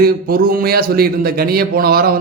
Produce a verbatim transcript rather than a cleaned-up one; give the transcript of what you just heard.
பொறுமையாக சொல்லிக்கிட்டு இருந்த கனியை போன வாரம்.